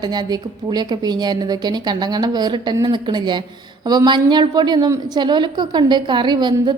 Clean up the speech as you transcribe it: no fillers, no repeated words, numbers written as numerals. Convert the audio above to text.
ഞാൻ അതിലേക്ക് പുളിയൊക്കെ പിഴിഞ്ഞായിരുന്നതൊക്കെയാണ് ഈ കണ്ടം കണ്ടം വേറിട്ട് തന്നെ നിൽക്കണില്ലേ. അപ്പോൾ മഞ്ഞൾപ്പൊടിയൊന്നും ചിലവർക്കൊക്കെ ഉണ്ട് കറി വെന്ത്.